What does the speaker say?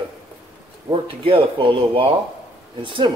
Work together for a little while and simmer.